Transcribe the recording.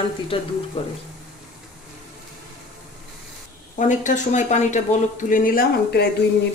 ক্লান্তিটা দূর করে। অনেকটা সময় পানিটা বলক তুলে নিলাম, আমি প্রায় 2 মিনিট।